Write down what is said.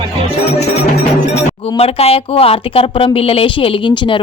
గుమ్మడికాయకు ఆర్తి కర్పూరం బిల్లలేసి వెలిగించినారు.